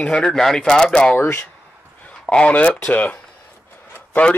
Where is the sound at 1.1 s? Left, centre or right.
Left.